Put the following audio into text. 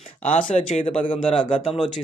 ఆసరా చేయూత పథకం ద్వారా గతంలో.